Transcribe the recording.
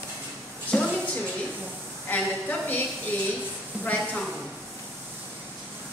Geometry, and the topic is rectangle.